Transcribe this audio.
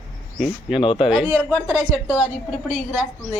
ఏం అవుతుంది? అది ఎరగొడతారే చెట్టు, అది ఇప్పుడు ఎగిరేస్తుంది.